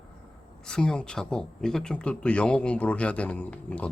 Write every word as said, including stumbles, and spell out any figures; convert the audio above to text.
승용차고, 이것 좀 또, 또 영어 공부를 해야 되는.